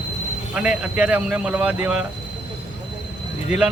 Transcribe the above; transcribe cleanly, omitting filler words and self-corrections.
અને અત્યારે અમને મળવા દેવા દીધેલા.